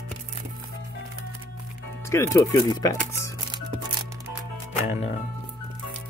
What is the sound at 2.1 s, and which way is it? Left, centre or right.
Speech, centre.